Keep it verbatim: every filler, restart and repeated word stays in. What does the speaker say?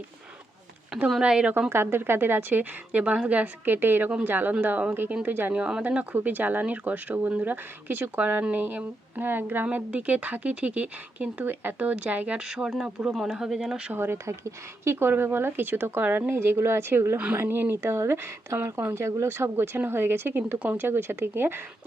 তোমরা এরকম কাদের কাদের আছে যে বাঁশ গাছ কেটে এরকম জ্বালন দাও, আমাকে কিন্তু জানিও। আমাদের না খুবই জ্বালানির কষ্ট বন্ধুরা, কিছু করার নেই। হ্যাঁ, গ্রামের দিকে থাকি ঠিকই, কিন্তু এত জায়গার শর্ট না, পুরো মনে হবে যেন শহরে থাকি। কি করবে বলো, কিছু তো করার নেই, যেগুলো আছে ওগুলো মানিয়ে নিতে হবে। তো আমার কৌচাগুলো সব গোছানো হয়ে গেছে, কিন্তু কৌচা গোছাতে গিয়ে।